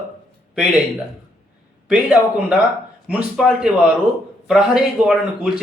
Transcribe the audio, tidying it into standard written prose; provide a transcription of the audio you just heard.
Paid అయిందా? Paid అవ్వకుండా municipality వారు ప్రహరీ గోడను కూల్చి.